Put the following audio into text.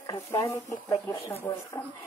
Памятник погибшим воинскам.